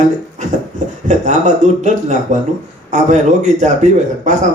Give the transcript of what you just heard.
આમાં દૂધ નથી નાખવાનું. આ ભાઈ રોગી ચા પીવે છે પાછા.